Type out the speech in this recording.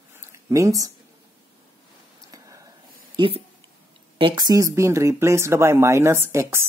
Means if x is being replaced by minus x,